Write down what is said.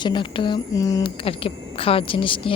জন্য একটা আর কি খাওয়ার জিনিস নিয়ে।